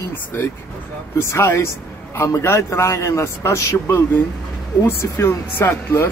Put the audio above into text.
דינסטאג, דאס הייסט אז מען גייט אריינגיין אין א special building אנצופילן צעטלעך.